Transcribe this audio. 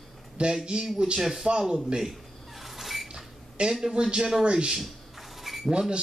That ye which have followed me in the regeneration, when the